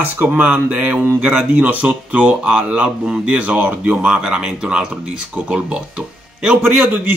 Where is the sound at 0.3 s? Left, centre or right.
Right.